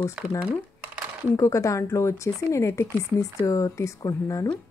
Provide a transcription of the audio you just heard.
పోసుకున్నాను. ఇంకొక దాంట్లో వచ్చేసి నేనైతే కిస్మిస్ తీసుకుంటున్నాను.